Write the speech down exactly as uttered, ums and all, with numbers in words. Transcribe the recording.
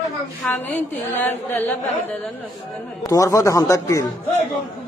আমি তিন লাখ দেড় লাখ বাকি দেড়। তোমার পথে হন্তাক কিল।